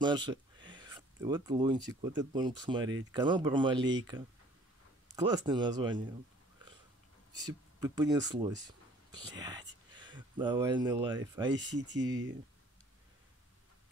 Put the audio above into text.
Наши. Вот Лунтик, вот это можно посмотреть. Канал Бармалейка. Классное название. Все понеслось. Блять. Навальный Live. ICTV.